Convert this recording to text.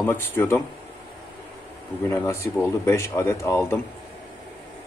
Almak istiyordum. Bugüne nasip oldu. 5 adet aldım.